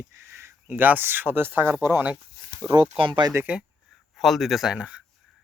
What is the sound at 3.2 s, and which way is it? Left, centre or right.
Speech, right.